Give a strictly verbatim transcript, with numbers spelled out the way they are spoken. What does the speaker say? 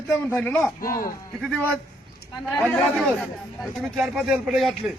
म्हणून सांगितलं ना? किती दिवस? पंधरा दिवस. तर तुम्ही चार पाच हेलपडे घातले.